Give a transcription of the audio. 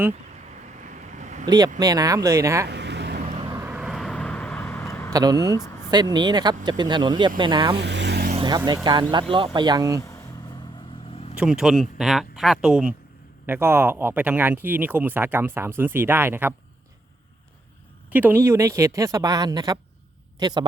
เลียบแม่น้ำเลยนะฮะ ถนนเส้นนี้นะครับจะเป็นถนนเลียบแม่น้ำ นะครับ ในการลัดเลาะไปยัง ชุมชนนะฮะท่าตูม แล้วก็ออกไปทำงานที่นิคมอุตสาหกรรม 304 ได้นะครับ ที่ตรงนี้อยู่ในเขตเทศบาลนะครับ เทศบาล